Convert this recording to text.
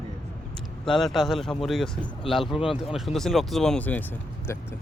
লাল একটা আসলে সব মরে গেছে। লাল ফুলগুলো অনেক সুন্দর ছিল, রক্ত জবা মশিন হয়েছে দেখতে।